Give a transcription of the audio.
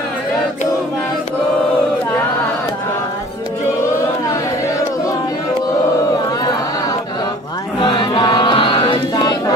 तुमको।